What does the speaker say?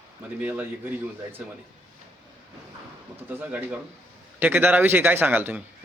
मध्ये मी याला घरी घेऊन जायचं म्हणे. मग तो तसा गाडी काढून. ठेकेदाराविषयी काय सांगाल तुम्ही?